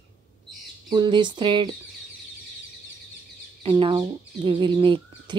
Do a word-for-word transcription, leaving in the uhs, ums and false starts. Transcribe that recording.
Pull this thread and now we will make three.